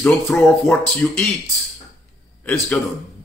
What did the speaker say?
Don't throw up what you eat. It's going to